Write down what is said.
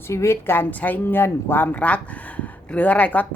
ชีวิตการใช้เงินความรัก หรืออะไรก็